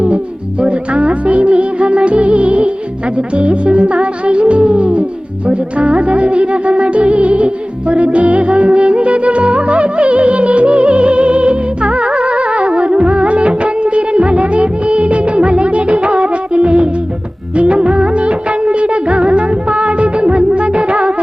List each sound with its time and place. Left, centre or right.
0.6 s music: right
17.5 s music of bollywood: right